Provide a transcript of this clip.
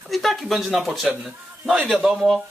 I taki będzie nam potrzebny. No i wiadomo,